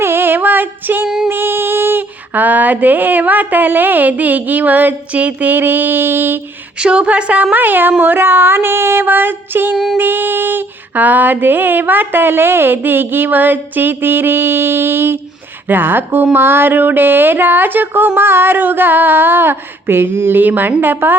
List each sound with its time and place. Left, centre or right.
0.0 s female singing: right
1.0 s music: centre
1.3 s female singing: right
6.7 s speech: centre
7.5 s female singing: right
9.7 s music: centre
10.0 s female singing: right